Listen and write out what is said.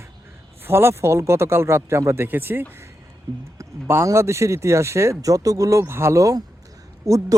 ফলাফল গতকাল রাত্রে আমরা দেখেছি। বাংলাদেশের ইতিহাসে যতগুলো ভালো উদ্যোগ।